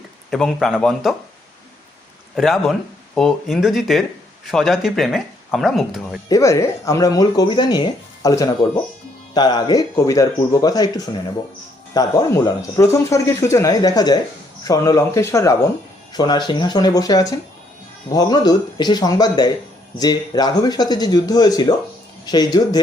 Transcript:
এবং প্রাণবন্ত। রাবণ ও ইন্দ্রজিতের স্বজাতি প্রেমে আমরা মুগ্ধ হই। এবারে আমরা মূল কবিতা নিয়ে আলোচনা করব। তার আগে কবিতার পূর্ব কথা একটু শুনে নেব, তারপর মূল আলোচনা। প্রথম স্বর্গের সূচনায় দেখা যায় স্বর্ণলঙ্কেশ্বর রাবণ সোনার সিংহাসনে বসে আছেন। ভগ্নদূত এসে সংবাদ দেয় যে রাঘবের সাথে যে যুদ্ধ হয়েছিল সেই যুদ্ধে।